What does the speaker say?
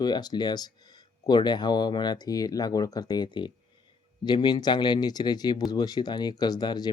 सोय असल्यास कोरड्या हवामानातही लागवड करता येते. जमीन चांगल्या निचऱ्याची, भुसभुशीत आणि कसदार.